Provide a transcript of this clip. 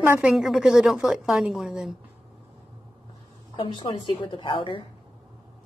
My finger because I don't feel like finding one of them. So I'm just going to stick with the powder.